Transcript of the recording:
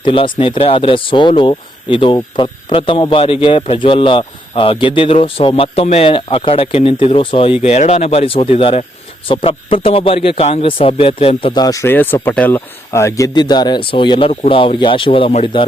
ಇಲ್ಲ ಸ್ನೇಹಿತರೆ. ಆದರೆ ಸೋಲು ಇದು ಪ್ರಥಮ ಬಾರಿಗೆ ಪ್ರಜ್ವಲ್ ಗೆದ್ದಿದ್ರು. ಸೊ ಮತ್ತೊಮ್ಮೆ ಅಖಾಡಕ್ಕೆ ನಿಂತಿದ್ರು. ಸೊ ಈಗ ಎರಡನೇ ಬಾರಿ ಸೋತಿದ್ದಾರೆ. ಸೊ ಪ್ರಥಮ ಬಾರಿಗೆ ಕಾಂಗ್ರೆಸ್ ಅಭ್ಯರ್ಥಿ ಅಂತದ ಶ್ರೇಯಸ್ ಪಟೇಲ್ ಗೆದ್ದಿದ್ದಾರೆ. ಸೊ ಎಲ್ಲರೂ ಕೂಡ ಅವರಿಗೆ ಆಶೀರ್ವಾದ ಮಾಡಿದ್ದಾರೆ.